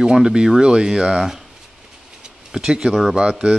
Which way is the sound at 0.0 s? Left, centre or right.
Centre.